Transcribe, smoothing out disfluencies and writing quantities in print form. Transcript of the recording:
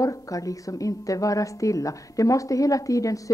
Orkar liksom inte vara stilla. Det måste hela tiden.